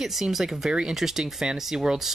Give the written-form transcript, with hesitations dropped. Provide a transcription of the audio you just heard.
It seems like a very interesting fantasy world.